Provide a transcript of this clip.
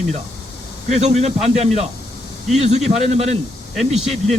그래서 우리는 반대합니다. 이준석이 바라는 바는 MBC의 미래.